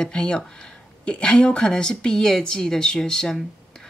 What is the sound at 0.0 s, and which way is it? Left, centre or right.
Speech, centre.